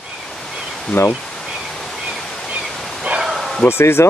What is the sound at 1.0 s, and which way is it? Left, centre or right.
Speech, left.